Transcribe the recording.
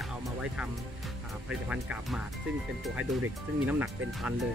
เอามาไว้ทำ ผลิตภัณฑ์กาบหมากซึ่งเป็นตัวไฮดรอลิกซึ่งมีน้ำหนักเป็นตันเลย